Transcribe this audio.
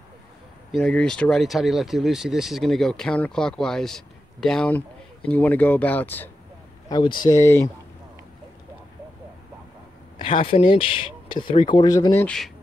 You know, you're used to righty-tighty, lefty-loosey. This is going to go counterclockwise down, and you want to go about, I would say, half an inch to 3/4 of an inch.